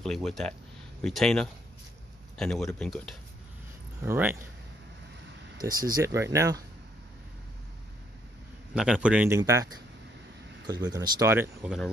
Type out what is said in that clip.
With that retainer, and it would have been good. All right, this is it right now. I'm not going to put anything back because we're going to start it. We're going to